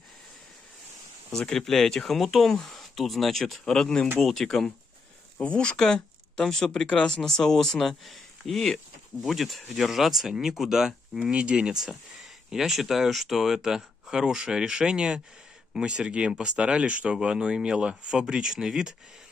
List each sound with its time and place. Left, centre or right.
1.3 s speech: centre
5.4 s speech: centre
11.8 s speech: centre